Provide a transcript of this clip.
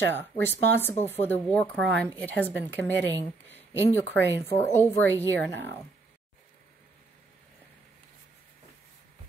Responsible for the war crime it has been committing in Ukraine for over a year now.